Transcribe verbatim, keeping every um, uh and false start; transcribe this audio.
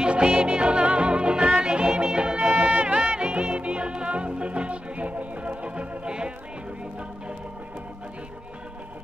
Leave me alone, I leave me alone, I leave me alone, just leave me alone, yeah, leave me, leave me.